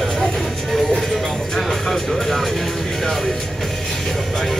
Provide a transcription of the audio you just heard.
Ja, goud hoor. Ja, Italië.